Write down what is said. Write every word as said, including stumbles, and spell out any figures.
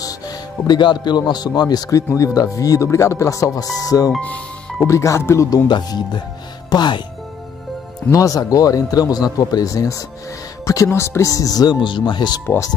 Obrigado pelo nosso nome escrito no livro da vida. Obrigado pela salvação. Obrigado pelo dom da vida. Pai, nós agora entramos na Tua presença porque nós precisamos de uma resposta.